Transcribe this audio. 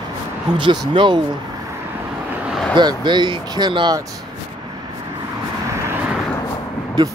Who just know that they cannot